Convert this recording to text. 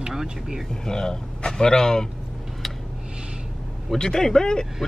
Ruined your beard. Yeah. But what you think, babe?